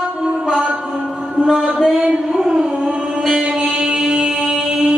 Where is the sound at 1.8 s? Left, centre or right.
Centre.